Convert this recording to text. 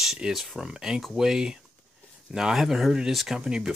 It's from Ankway. Now, I haven't heard of this company before.